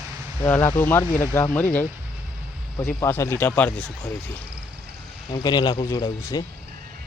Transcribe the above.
એ હલાકડું મારી દઈએ એટલે ઘા મરી જાય, પછી પાછા લીટા પાડી દઈશું ફરીથી. એમ કરીને હલાકડું જોડાયું છે.